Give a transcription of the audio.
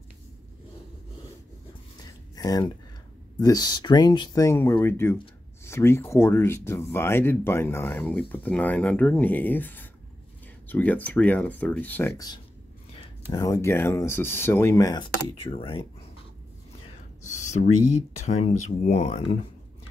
And this strange thing where we do 3 quarters divided by 9, we put the 9 underneath, so we get 3 out of 36. Now again, this is silly math teacher, right? 3 times 1.